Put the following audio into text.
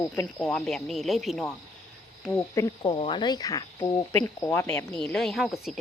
ลูกเป็นกอแบบนี้เลยพี่น้อง ปลูกเป็นกอเลยค่ะ ปลูกเป็นกอแบบนี้เลย เฮาก็สิ